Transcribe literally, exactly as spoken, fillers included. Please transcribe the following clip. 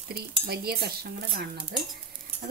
ഇത്തിരി വലിയ കഷ്ണങ്ങൾ കാണുന്നത്. അത്.